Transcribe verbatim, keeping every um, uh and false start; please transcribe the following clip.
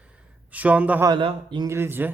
Şu anda hala İngilizce.